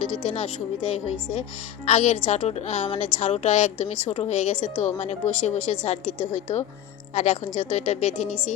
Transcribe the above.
দিতে না সুবিধাই হয়েছে। আগের ঝাড়ু মানে ঝাড়ুটা একদমই ছোট হয়ে গেছে, তো মানে বসে বসে ঝাড় দিতে হইতো। আর এখন যেহেতু এটা বেঁধে নিছি।